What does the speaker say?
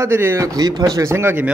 드릴 구입하실 생각이면.